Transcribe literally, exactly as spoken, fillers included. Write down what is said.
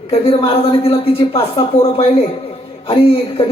कबीर महाराजांनी तिला तिचे पाच सहा पोरं पाहिले आणि कबीर.